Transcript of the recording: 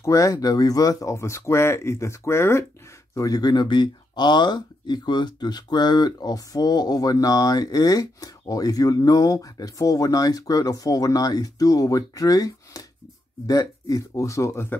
Square, the reverse of a square is the square root. So you're going to be r equals to square root of 4 over 9a, or if you know that 4 over 9, square root of 4 over 9 is 2 over 3, that is also acceptable.